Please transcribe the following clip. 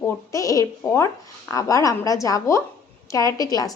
পড়তে। এরপর আবার আমরা যাব ক্যারাটে ক্লাস।